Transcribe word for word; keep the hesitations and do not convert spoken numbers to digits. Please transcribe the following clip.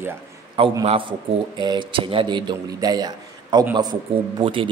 Aw m'a fɔ ko cɛɲa de ye dɔnkilida ye, aw m'a fɔ ko beauté.